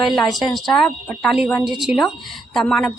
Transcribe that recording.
লাইসেন্সটা টালিগঞ্জে ছিল, তা মানব।